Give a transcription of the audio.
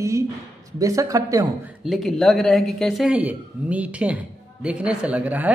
बेशक खट्टे हों लेकिन लग रहे हैं कि कैसे हैं, ये मीठे हैं, देखने से लग रहा है।